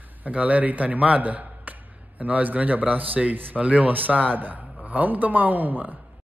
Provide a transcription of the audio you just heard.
A galera aí tá animada? É nóis, grande abraço pra vocês. Valeu, moçada. Vamos tomar uma.